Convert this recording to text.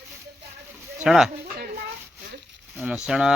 ચણા, આમાં ચણા.